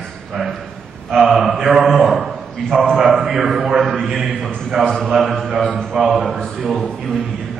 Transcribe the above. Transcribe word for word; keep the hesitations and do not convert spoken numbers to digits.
Right? Uh, there are more. We talked about three or four at the beginning from two thousand eleven, two thousand twelve that we're still feeling the impact.